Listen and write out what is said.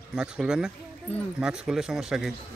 Mask খুলবেন না? Mask খুললে সমস্যা কি?